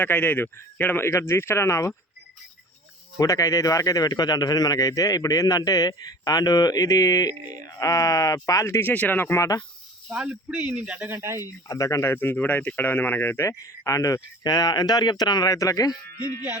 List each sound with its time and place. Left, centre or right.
0.0 s speech: left
1.0 s speech: left
3.2 s a man's voice: left
8.8 s speech: left
9.3 s speech: left
10.8 s speech: right
11.1 s speech: right
11.4 s speech: left
12.0 s speech: left
13.6 s a man's voice: left
15.4 s speech: left